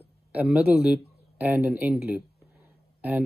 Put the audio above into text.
a middle loop, and an end loop. And